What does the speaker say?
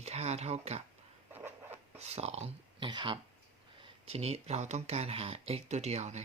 ค่าเท่ากับ 2 นะครับ ทีนี้เราต้องการหา x ตัวเดียวนะ